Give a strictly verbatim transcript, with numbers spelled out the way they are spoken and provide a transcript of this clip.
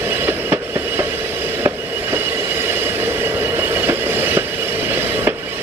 (no speech)